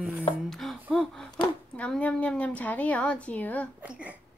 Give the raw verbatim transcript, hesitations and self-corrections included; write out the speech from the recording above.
음, 어, 어, 냠냠냠냠 잘해요, 지우.